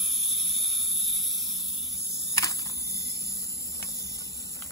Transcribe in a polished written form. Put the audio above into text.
(no speech)